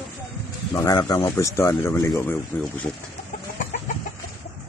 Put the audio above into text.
Maghanap ng mga pwestuhan dito maligo, may pusit.